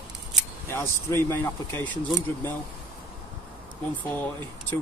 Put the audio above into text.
It has three main applications: 100mm, 140, 2.